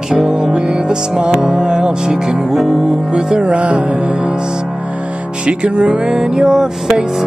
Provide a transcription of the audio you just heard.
Kill with a smile, she can wound with her eyes. She can ruin your faith.